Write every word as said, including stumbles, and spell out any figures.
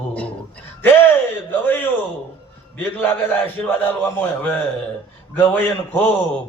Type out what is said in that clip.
તે ગવૈયો બીક લાગે તો આશીર્વાદ આલવામાં. હવે ગવૈયન ખૂબ.